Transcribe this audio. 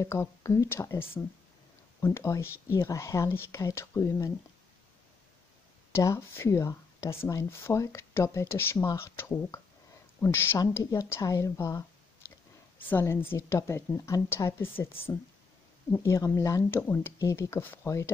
Güter essen und euch ihre Herrlichkeit rühmen. Dafür, dass mein Volk doppelte Schmach trug und Schande ihr Teil war, sollen sie doppelten Anteil besitzen in ihrem Lande und ewige Freude.